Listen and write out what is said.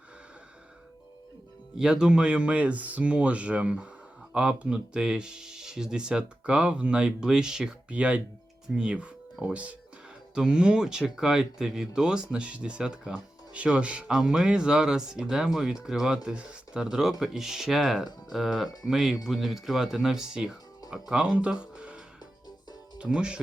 Я думаю, ми зможемо апнути 60к в найближчих 5 днів. Ось. Тому чекайте відос на 60к. Що ж, а ми зараз ідемо відкривати стардропи, і ще ми їх будемо відкривати на всіх аккаунтах, тому що.